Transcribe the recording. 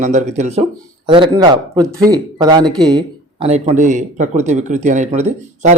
అందరికీ తెలుసు. అదే రకంగా పృథ్వీ పదానికి అనేటువంటి ప్రకృతి వికృతి అనేటువంటిది. సార్.